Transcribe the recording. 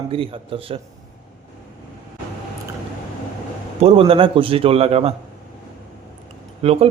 કામગીરી હાથ ધરશે. પોરબંદરના કુચડી ટોલનાકામાં લોકલ.